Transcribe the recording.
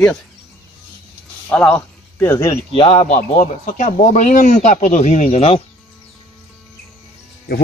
Olha lá, ó, peseiro de quiabo, abóbora. Só que a abóbora ainda não tá produzindo ainda não. Eu